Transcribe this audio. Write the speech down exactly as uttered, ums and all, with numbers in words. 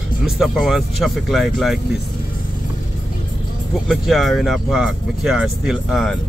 Me stop at one traffic light like this. Put my car in a park, my car still on.